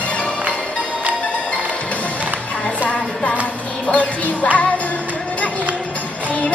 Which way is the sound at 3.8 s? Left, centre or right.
Left.